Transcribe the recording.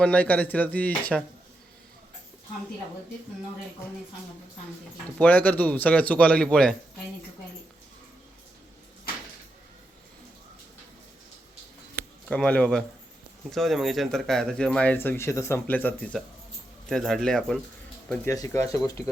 नाही करायची तिला ती इच्छा. थांब, तिला बोलते, नवऱ्याला कोण नाही सांगत, सांगते तिला. तू पोळ्या कर, तू सगळ्या चुकावं लागली पोळ्या. काही नाही चुकायली. कमाले बाबा, जाऊ दे मग. याच्यानंतर काय आता, तिच्या माहेरचा विषय तर संपल्याचा तिचा, त्या झाडले आपण, पण ती अशी अशा गोष्टी.